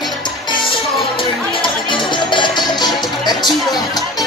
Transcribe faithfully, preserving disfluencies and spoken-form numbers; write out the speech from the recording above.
Sorry. El chino.